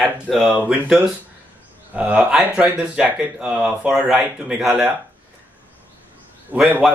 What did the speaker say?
At winters, I tried this jacket for a ride to Meghalaya. Why